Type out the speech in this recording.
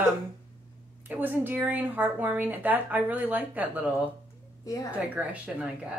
It was endearing, heartwarming. That I really liked that little digression, I guess.